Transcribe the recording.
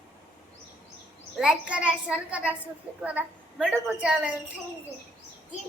Like करा, share करा, subscribe करा. बडू channel. Thank you.